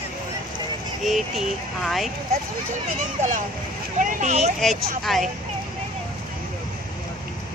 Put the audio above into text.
ATI THI.